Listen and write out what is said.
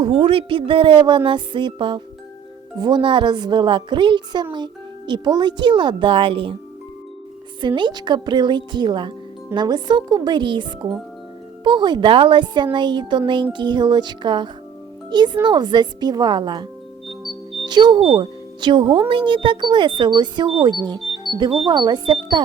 Фігури під дерева насипав. Вона розвела крильцями і полетіла далі. Синичка прилетіла на високу берізку, погойдалася на її тоненьких гілочках і знов заспівала. Чого, чого мені так весело сьогодні? Дивувалася пташка.